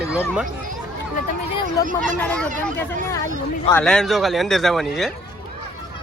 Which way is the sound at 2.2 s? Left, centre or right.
Centre.